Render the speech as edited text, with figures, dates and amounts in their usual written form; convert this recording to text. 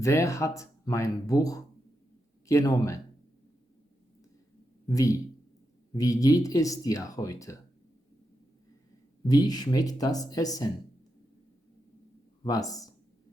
Wer hat mein Buch genommen? Wie? Wie geht es dir heute? Wie schmeckt das Essen? Was?